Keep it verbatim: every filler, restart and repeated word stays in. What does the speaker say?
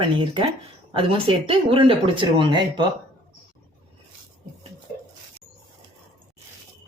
பண்ணியிருக்கேன். அதுவும் சேர்த்து உருண்டை பிடிச்சிருவோங்க. இப்போ.